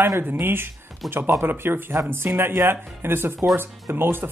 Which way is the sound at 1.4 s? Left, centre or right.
Right.